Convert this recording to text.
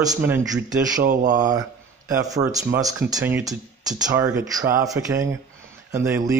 Enforcement and judicial law efforts must continue to target trafficking and the